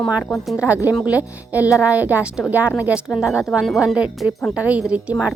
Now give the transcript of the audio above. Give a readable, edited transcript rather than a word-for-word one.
ಮಾಡ್ಕೊಂಡು ತಿಂದ್ರೆ ಹಗಲೇ ಮುಗ್ಲೆ ಎಲ್ಲರ ಯಾರನ್ನ ಗೆಸ್ಟ್ ಬಂದಾಗ ಅಥವಾ one day trip ಹೊಂಟಾಗ ಈ ರೀತಿ.